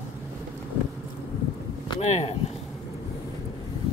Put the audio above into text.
Man.